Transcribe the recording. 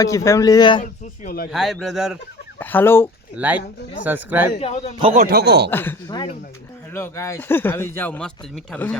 આખી ફેમિલી છે. Hi brother. Hello. Like, subscribe, ઠોકો ઠોકો. Hello guys, આવી જાઓ, મસ્ત મીઠા મીઠા.